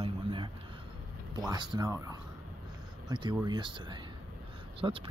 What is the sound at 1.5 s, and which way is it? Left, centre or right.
Speech, centre.